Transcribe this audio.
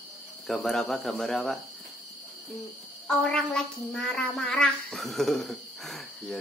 Gambar apa? Gambar apa? Orang lagi marah-marah. Ya.